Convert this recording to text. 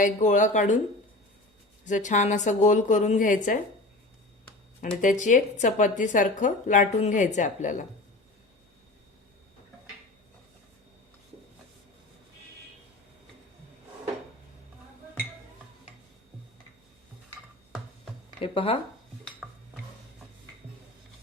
एक गोळा काढून असं छान असं गोल करून घ्यायचं आहे आणि त्याची एक चपातीसारखं लाटून घ्यायचं आहे आपल्याला. हे पहा.